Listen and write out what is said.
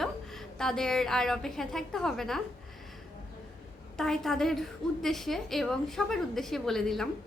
তাদের আর অপেক্ষায় থাকতে হবে না, তাই তাদের উদ্দেশ্যে এবং সবার উদ্দেশ্যে বলে দিলাম।